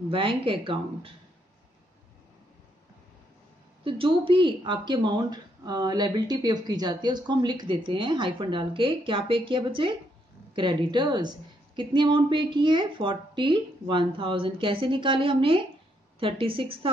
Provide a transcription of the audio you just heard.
Bank account. तो जो भी आपके अमाउंट लायबिलिटी पे ऑफ की जाती है उसको हम लिख देते हैं हाइफन डाल के। क्या पे किया बच्चे? क्रेडिटर्स। कितनी अमाउंट पे की है? 41,000। कैसे निकाले हमने? 36,000।